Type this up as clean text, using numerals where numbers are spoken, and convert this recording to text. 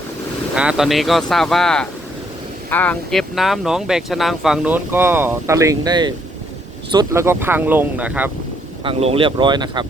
ตอนนี้ก็ทราบว่า อ่างเก็บน้ำหนองแบกชนางฝั่งโน้นก็ตะลิงได้ สุดแล้วก็พังลงนะครับ พังลงเรียบร้อยนะครับ